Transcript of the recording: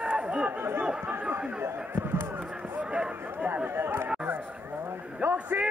역시!